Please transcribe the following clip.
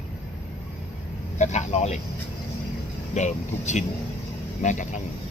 กระทะล้อเหล็ก เดิมทุกชิ้น แม้กระทั่ง